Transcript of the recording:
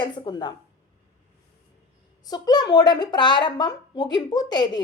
తెలుసుకుందాం. శుక్ల మూడమి ప్రారంభం, ముగింపు తేదీ.